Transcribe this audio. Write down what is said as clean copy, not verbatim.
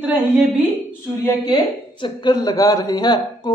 तरह ये भी सूर्य के चक्कर लगा रहे हैं।